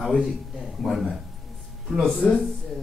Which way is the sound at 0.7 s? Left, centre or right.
Centre.